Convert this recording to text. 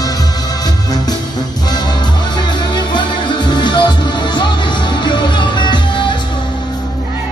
Vamos a cantar bien fuerte que se escuche todos juntos. Yo no merezco.